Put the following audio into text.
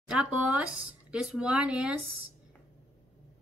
Tapos, this one is